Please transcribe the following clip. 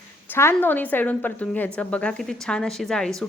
छान दोन्ही साईडून परतून घ्यायचं. बघा किती छान अशी जाळी.